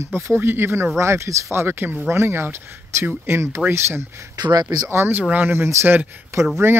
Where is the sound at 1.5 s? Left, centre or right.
Right.